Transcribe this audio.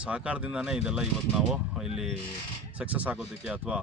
ಸಹಕಾರದಿಂದನೇ ಇದೆಲ್ಲ ಇವತ್ತು ನಾವು ಇಲ್ಲಿ ಸಕ್ಸಸ್ ಆಗೋದಕ್ಕೆ ಅಥವಾ.